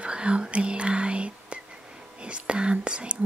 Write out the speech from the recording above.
How the light is dancing.